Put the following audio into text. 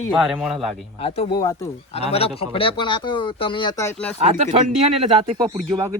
ભારે મોણસ લાગે. આ તો બહુ આ તો આ તો બધા ફફડ્યા, પણ આ તો તમે હતા એટલે આ તો ઠંડી હે ને એટલે જાતે પપડી ગયો બાકી.